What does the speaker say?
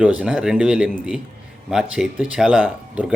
రోజున 2008 మార్చి 8 చాలా.